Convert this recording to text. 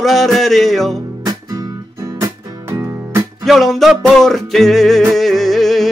Yolande Portier.